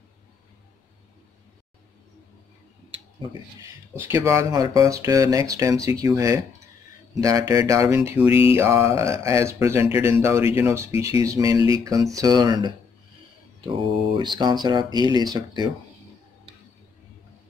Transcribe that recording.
Okay, उसके बाद हमारे पास नेक्स्ट MCQ है that Darwin theory as presented in the Origin of Species mainly concerned. तो इसका आंसर आप ए ले सकते हो।